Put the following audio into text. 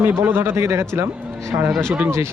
আমি বলদহাটা থেকে দেখাচ্ছিলাম, সাড়ে শুটিং শেষ।